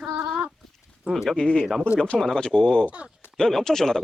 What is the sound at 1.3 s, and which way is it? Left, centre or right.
Speech, left.